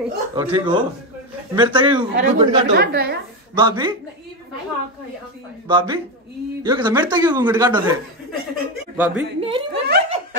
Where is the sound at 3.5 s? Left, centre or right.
Centre.